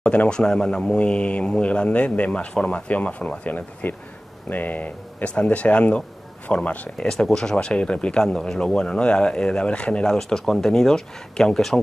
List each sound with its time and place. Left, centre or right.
0.0 s speech: centre
7.2 s speech: centre